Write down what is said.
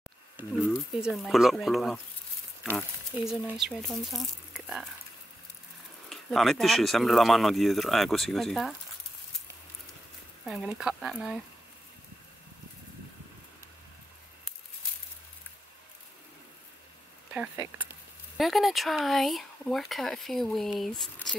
These are nice red ones. Quello là. These are nice red ones, huh? Look at that. Look Ah, mettici sempre la mano dietro. Così, così. Like that. Right, I'm going to cut that now. Perfect. We're going to try work out a few ways to